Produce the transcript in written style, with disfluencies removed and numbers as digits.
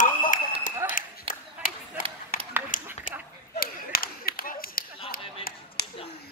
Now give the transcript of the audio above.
Lache, Menschenskinder.